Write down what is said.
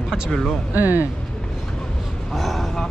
파츠별로. 네. 아.